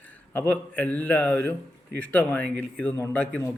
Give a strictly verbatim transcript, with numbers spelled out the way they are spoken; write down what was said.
അപ്പോൾ എല്ലാവരും ഇഷ്ടമായെങ്കിൽ ഇതൊന്ന് ഉണ്ടാക്കി നോക്കി.